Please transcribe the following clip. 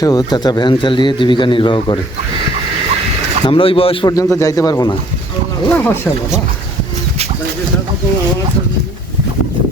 চাচা ভ্যান চালিয়ে জীবিকা নির্বাহ করে। আমরা ওই বয়স পর্যন্ত যাইতে পারবো না। আল্লাহ ভরসা বাবা।